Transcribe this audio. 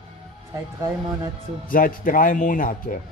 Seit 3 Monaten zu. Seit 3 Monaten.